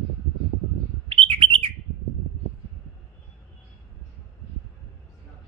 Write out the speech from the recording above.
(no speech)